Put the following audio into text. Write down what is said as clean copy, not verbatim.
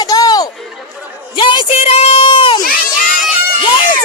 జై శ్రీరామ్, జై.